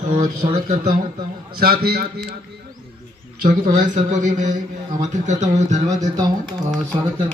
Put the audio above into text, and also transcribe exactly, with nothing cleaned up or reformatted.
और स्वागत करता हूं। साथ ही चौकी प्रभारी सर को भी मैं आमंत्रित करता हूं, धन्यवाद देता हूं और स्वागत करता।